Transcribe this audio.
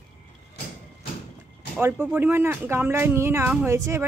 অল্প পরিমাণ গামলায় নিয়ে নেওয়া হয়েছে। এবার